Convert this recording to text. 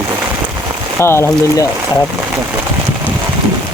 হ্যাঁ, আলহামদুলিল্লাহ, খারাপ না।